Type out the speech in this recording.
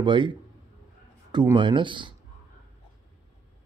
By 2 minus.